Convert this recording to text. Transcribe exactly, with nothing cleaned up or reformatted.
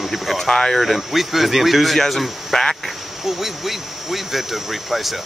And people get tired, and is the enthusiasm back? Well, we, we, we've had to replace our